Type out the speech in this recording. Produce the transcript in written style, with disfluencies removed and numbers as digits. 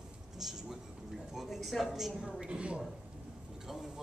This is what the report. Accepting her report. The county.